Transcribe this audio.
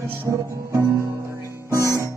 (no speech)